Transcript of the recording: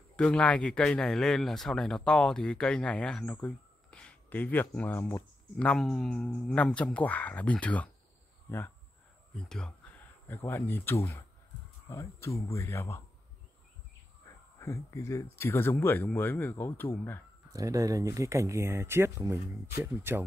Tương lai cái cây này lên là sau này nó to thì cái cây này nó cái việc mà một năm 500 quả là bình thường nha, bình thường. Đấy, các bạn nhìn chùm. Đấy, chùm bưởi đẹp không? Chỉ có giống bưởi giống mới mới có chùm này. Đấy, đây là những cái cành ghè chiết của mình, chiết mình trồng.